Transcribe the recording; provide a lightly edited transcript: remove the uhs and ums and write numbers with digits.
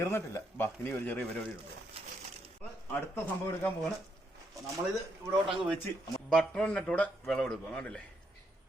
തീർന്നിട്ടില്ല. ബാ, ഇനി ഒരു ചെറിയ പരിപാടിയുണ്ട്. അടുത്ത സംഭവം എടുക്കാൻ പോവാണ്. നമ്മളിത് ഇവിടോട്ട് അങ്ങ് വെച്ച് ബട്ടർ നട്ടൂടെ വിളവെടുക്കുക. കണ്ടില്ലേ?